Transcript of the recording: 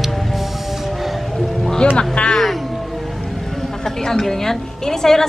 Yuk makan. Tapi ambilnya ini sayur.